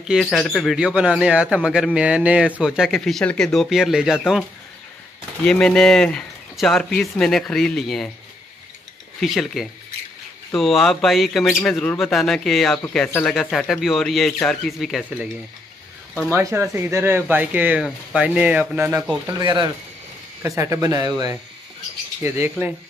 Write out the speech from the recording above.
कि सेट पे वीडियो बनाने आया था, मगर मैंने सोचा कि फिशल के 2 पेयर ले जाता हूँ। ये मैंने 4 पीस मैंने ख़रीद लिए हैं फिशल के। तो आप भाई कमेंट में ज़रूर बताना कि आपको कैसा लगा सेटअप भी और ये 4 पीस भी कैसे लगे हैं। और माशाल्लाह से इधर भाई ने अपना ना कॉकटेल वगैरह का सेटअप बनाया हुआ है, ये देख लें।